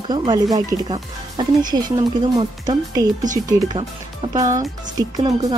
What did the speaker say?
വലുതാക്കിയെടുക്കാം. അതിനുശേഷം നമുക്കിത് മൊത്തം ടേപ്പ് ചുറ്റിയെടുക്കാം. അപ്പോൾ ആ സ്റ്റിക്ക് നമുക്ക്